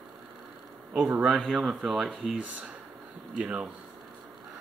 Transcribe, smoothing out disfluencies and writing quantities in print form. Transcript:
overrun him and feel like he's, you know,